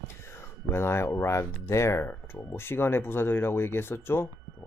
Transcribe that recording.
When I arrived there. 뭐 시간의 부사절이라고 얘기했었죠?